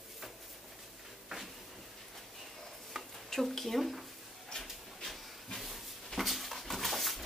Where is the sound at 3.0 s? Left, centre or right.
Centre.